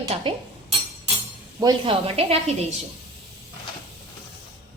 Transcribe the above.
તાપે બોઇલ થવા માટે રાખી દઈશું.